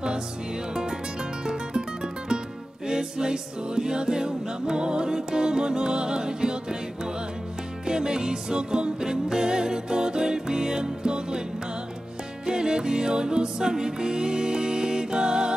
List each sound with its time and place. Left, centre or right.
1.4 s music: centre
7.8 s music: centre
12.4 s music: centre